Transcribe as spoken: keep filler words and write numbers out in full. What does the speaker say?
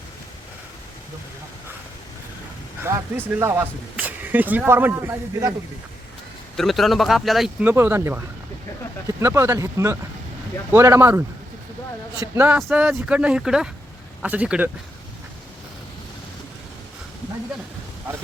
ही पोर म्हणते. तर मित्रांनो बघा, आपल्याला इथनं पळवत आणले बघा, इथनं पळवत आणले, इथनं कोलाडा मारून, इथनं असं इकडनं इकडं, असं तिकडं.